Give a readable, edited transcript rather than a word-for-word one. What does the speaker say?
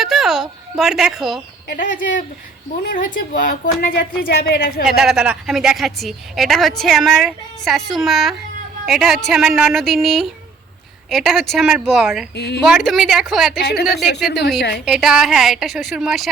তো বর দেখো, এটা হচ্ছে বুনুর হচ্ছে কন্যা যাত্রী যাবে এরা সবাই। হ্যাঁ দাঁড়া দাঁড়া আমি দেখাচ্ছি। এটা হচ্ছে আমার শাশুমা, এটা হচ্ছে আমার ননদিনী, এটা হচ্ছে আমার বর। বর তুমি দেখো এত সুন্দর দেখতে তুমি। এটা হ্যাঁ, এটা শ্বশুর মশাই।